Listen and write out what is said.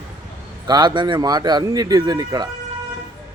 కాదనే మాట. అన్ని డిజైన్ ఇక్కడ.